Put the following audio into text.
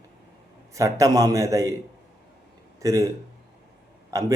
சட்டமாமேதை திரு.